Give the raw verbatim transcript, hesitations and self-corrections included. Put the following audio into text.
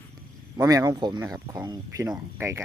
บ่แม่นของผมนะครับ ของพี่น้องไกลกัน